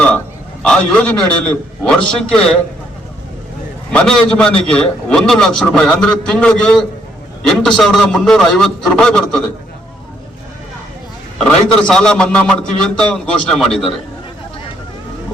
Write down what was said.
ಆ ಯೋಜನೆ ಅಡಿಯಲ್ಲಿ ವರ್ಷಕ್ಕೆ ಮನೆ ಯಜಮಾನಿಗೆ 1 ಲಕ್ಷ ರೂಪಾಯಿ, ಅಂದ್ರೆ ತಿಂಗಳಿಗೆ 8,350 ರೂಪಾಯಿ ಬರ್ತದೆ. ರೈತರ ಸಾಲ ಮನ್ನಾ ಮಾಡ್ತೀವಿ ಅಂತ ಒಂದು ಘೋಷಣೆ ಮಾಡಿದ್ದಾರೆ.